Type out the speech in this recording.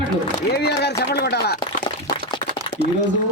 AVR గారు చప్పట్లు కొట్టాలా? ఈరోజు.